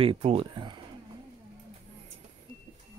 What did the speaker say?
锐步的。